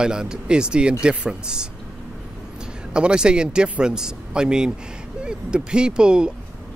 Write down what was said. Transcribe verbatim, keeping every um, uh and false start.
Thailand is the indifference. And when I say indifference, I mean the people.